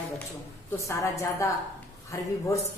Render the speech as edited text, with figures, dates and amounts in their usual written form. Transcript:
बच्चों, तो सारा ज्यादा हर्बीवोर्स।